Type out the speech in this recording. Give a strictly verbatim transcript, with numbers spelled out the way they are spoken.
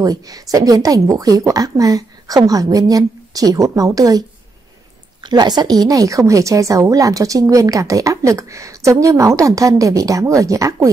Sẽ biến thành vũ khí của ác ma, không hỏi nguyên nhân, chỉ hút máu tươi. Loại sát ý này không hề che giấu làm cho Trinh Nguyên cảm thấy áp lực, giống như máu toàn thân đều bị đám người như ác quỷ.